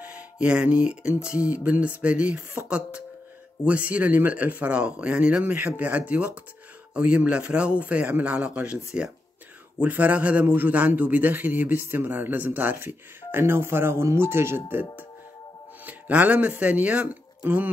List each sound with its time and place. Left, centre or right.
0.0 s music: centre
1.4 s speech: centre
3.6 s a man's voice: centre
15.8 s speech: centre